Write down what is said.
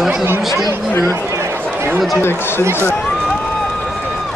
That's a new state leader, Kayla Taylor inside.